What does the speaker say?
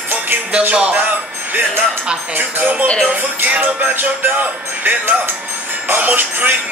The law. I think so. It is. Forget about your dog. That law. I'm a street.